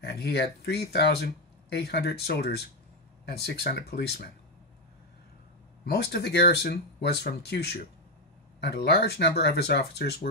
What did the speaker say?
And he had 3,800 soldiers and 600 policemen. Most of the garrison was from Kyushu, and a large number of his officers were